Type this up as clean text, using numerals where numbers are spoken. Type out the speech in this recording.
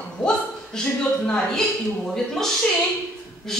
Хвост, живет в норе и ловит мышей.